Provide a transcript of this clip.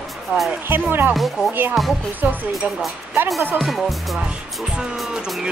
해물하고 고기하고 굴소스 이런 거. 다른 거 소스 뭐 좋아해? 소스 종류.